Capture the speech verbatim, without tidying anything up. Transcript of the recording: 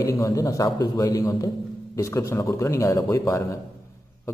Link வந்து நான் ShopClues by link வந்து டிஸ்கிரிப்ஷனில் கொடுக்குறேன், நீங்கள் அதில் போய் பாருங்கள்.